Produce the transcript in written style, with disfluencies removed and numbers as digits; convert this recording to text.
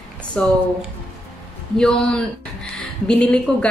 So, yung binili ko,